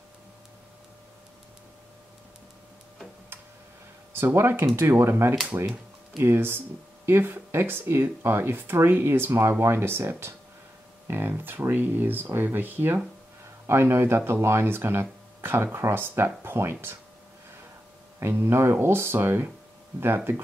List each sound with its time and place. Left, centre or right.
4.1 s speech: right
5.5 s speech: right
6.1 s speech: right
18.2 s speech: right